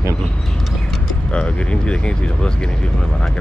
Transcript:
लेकिन ग्रीनरी देखें, इतनी ज़बरदस्त ग्रीनरी उन्होंने बना के।